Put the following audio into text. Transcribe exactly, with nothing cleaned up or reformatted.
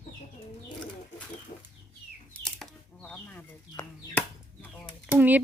เอามาเบิดมา มาอ้อย พรุ่งนี้